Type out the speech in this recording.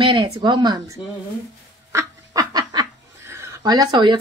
Merece, igual o Mami. Uhum. Olha só, eu ia